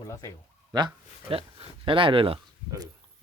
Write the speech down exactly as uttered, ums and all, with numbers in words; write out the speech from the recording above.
ซลาร์เซลล์ นะใช้ได้ด้วยเหรอ เออ